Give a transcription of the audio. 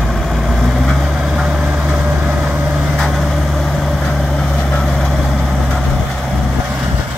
(no speech)